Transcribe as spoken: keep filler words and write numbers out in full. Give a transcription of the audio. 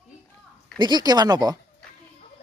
Niki kewan apa?